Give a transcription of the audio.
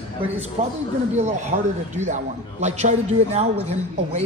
But it's probably going to be a little harder to do that one. Like, try to do it now with him away.